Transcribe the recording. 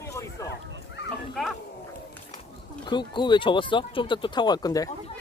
있어. 가볼까? 그거 왜 접었어? 좀 이따 또 타고 갈 건데.